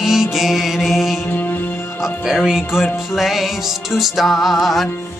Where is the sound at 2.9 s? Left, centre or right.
Centre.